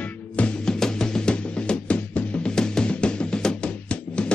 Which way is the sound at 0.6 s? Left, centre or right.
Centre.